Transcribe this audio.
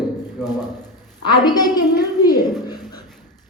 बाबा. अभी काही केलेलं नाहीये.